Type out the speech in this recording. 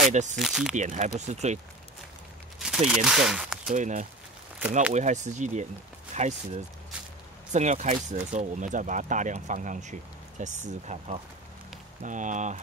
的时机点还不是最严重，所以呢，等到危害时机点开始，正要开始的时候，我们再把它大量放上去，再试试看哈。那。